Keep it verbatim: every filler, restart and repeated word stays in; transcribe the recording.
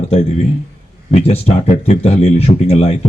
ಮಾಡ್ತಾ ಇದ್ದೀವಿ. We just started. ತೀರ್ಥಹಳ್ಳಿಯಲ್ಲಿ shooting ಎಲ್ಲ ಆಯಿತು.